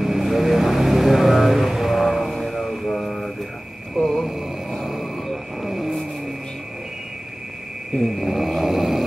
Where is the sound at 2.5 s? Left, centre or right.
Centre.